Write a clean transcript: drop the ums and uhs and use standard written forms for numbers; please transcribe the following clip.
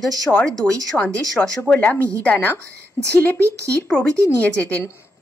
সর, দই, সন্দেশ, রসগোল্লা, মিহিদানা, জিলেপি, ক্ষীর প্রভৃতি নিয়ে যেতেন।